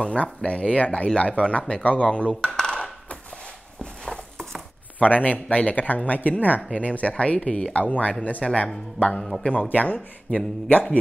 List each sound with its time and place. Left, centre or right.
0.0 s speech: left
1.8 s speech: left
2.0 s dishes: left
4.0 s a sound: centre
4.9 s a man's voice: left
5.5 s speech: left
5.8 s speech: left